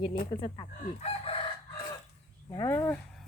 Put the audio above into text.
เย็นนี้ก็จะตักอีก นะ